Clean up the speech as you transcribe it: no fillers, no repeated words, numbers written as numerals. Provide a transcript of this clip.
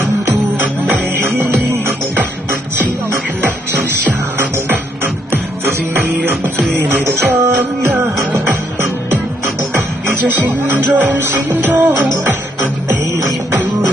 不美丽的青稞之乡，走进迷人最美的庄园，遇见心中的美丽。